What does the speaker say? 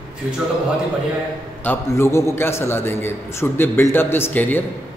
Future तो बहुत ही बढ़िया है। आप लोगों को क्या सलाह देंगे? Should they build up this career?